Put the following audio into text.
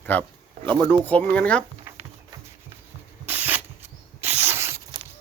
ครับ เรามาดูคมกันครับ